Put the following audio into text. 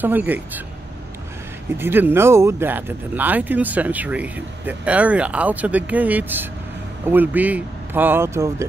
Seven Gates. He didn't know that in the 19th century, the area outside the gates will be part of the